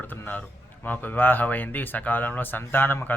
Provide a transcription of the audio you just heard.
మాకు వివాహమైంది, సకాలంలో సంతానం.